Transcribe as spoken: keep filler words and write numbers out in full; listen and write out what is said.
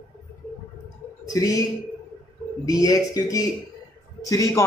three d x, क्योंकि three.